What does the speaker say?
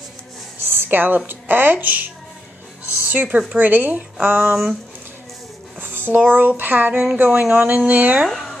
Scalloped edge, super pretty. Floral pattern going on in there.